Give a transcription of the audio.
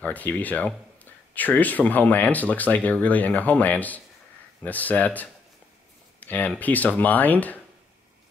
Or TV show. Truce from Homelands. It looks like they're really in the Homelands in this set. And Peace of Mind.